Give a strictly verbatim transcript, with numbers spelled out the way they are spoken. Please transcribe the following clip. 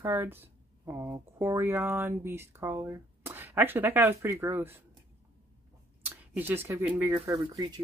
Cards. Oh, Quirion Beastcaller. Actually, that guy was pretty gross. He just kept getting bigger for every creature.